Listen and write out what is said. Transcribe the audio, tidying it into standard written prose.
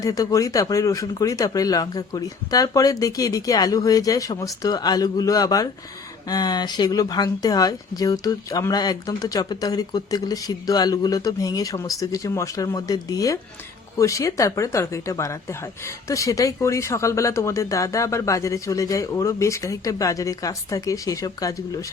থেতো করি, তারপরে রসুন করি, তারপরে লঙ্কা করি। তারপরে দেখি এদিকে আলু হয়ে যায়, সমস্ত আলুগুলো আবার সেগুলো ভাঙতে হয়। যেহেতু আমরা একদম তো চপের তরকারি করতে গেলে সিদ্ধ আলুগুলো তো ভেঙে সমস্ত কিছু মশলার মধ্যে দিয়ে কষিয়ে তারপরে তরকারিটা বানাতে হয়। তো সেটাই করি। সকালবেলা তোমাদের দাদা আবার বাজারে চলে যায়, ওরও বেশ খানিকটা বাজারে কাজ থাকে, সেই সব কাজগুলো।